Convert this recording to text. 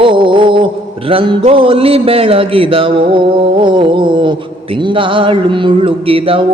Rangoli ಬೆಳಗಿದವೋ, ತಿಂಗಾಳು ಮುಳುಗಿದವೋ.